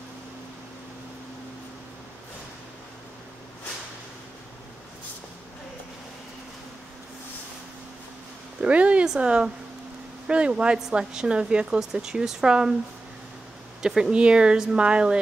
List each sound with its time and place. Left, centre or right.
8.5 s a sound: right
9.0 s speech: centre
13.8 s speech: centre